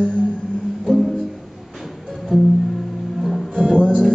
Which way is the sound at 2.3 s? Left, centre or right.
Centre.